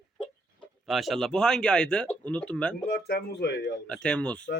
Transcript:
Maşallah. Bu hangi aydı? Unuttum ben. Bunlar Temmuz ayı yavrusu. Ha, Temmuz.